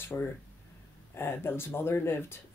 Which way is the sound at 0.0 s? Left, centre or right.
Left.